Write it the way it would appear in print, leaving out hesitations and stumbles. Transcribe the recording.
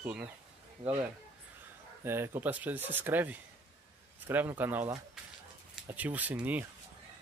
Tudo, né? Galera, que eu peço pra vocês, se inscreve. Se inscreve no canal lá. Ativa o sininho.